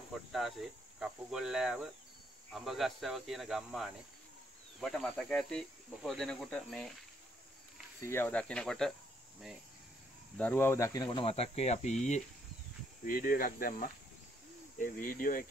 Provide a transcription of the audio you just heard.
කොට්ටාසේ කපුගොල්ලෑව අඹගස්සව කියන ගම්මානේ. ඔබට මතක ඇති බොහෝ දෙනෙකුට මේ සීයව දකිනකොට, මේ දරුවව දකිනකොට මතක් වෙයි අපි ඊයේ වීඩියෝ එකක් දැම්මා. ඒ වීඩියෝ.